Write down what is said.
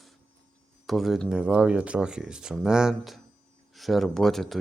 Повідмивав я трохи інструмент. Ще роботи тут.